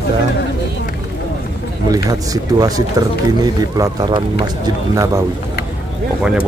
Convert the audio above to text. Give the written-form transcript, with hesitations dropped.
Kita melihat situasi terkini di pelataran Masjid Nabawi. Pokoknya.